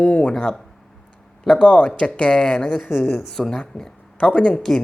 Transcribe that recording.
นะครับ แล้วก็จะแกนั่นก็คือสุนัขเนี่ยเขาก็ยังกิน